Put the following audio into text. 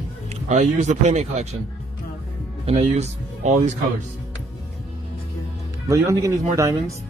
I use the Playmate collection. Okay. And I use all these colors. But you don't think it needs more diamonds?